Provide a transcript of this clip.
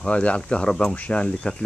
هذه على الكهرباء مشان اللي.